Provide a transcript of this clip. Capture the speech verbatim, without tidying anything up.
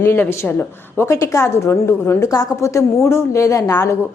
పెళ్ళిళ్ళ విషయంలో ఒకటి కాదు రెండు, రెండు కాకపోతే మూడు లేదా నాలుగు.